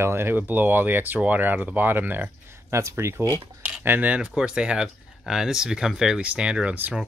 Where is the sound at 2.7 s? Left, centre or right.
Right.